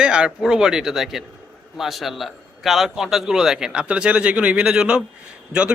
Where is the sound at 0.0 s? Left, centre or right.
Centre.